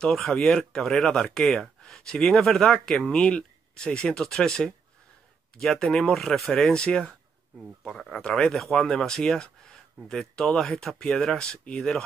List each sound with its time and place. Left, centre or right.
0.1 s speech: centre
8.2 s speech: centre
8.5 s speech: centre